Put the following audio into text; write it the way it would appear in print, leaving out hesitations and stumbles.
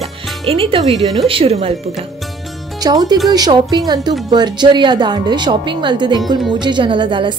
ಇನ್ನಿತ ವಿಡಿಯೋನು ಶುರು ಮಲ್ಪುಗ. ಚೌತಿಗ ಶಾಪಿಂಗ್ ಅಂತೂ ಭರ್ಜರಿಯಾದ and. Shopping ಮಲ್ತದ ಎಂಕುಲ್ ಮೂಜಿ ಜನಲ ದಾಲ.